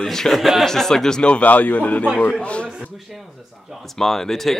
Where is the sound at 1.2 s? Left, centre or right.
Left.